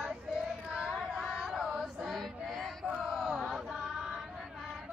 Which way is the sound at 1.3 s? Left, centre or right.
Centre.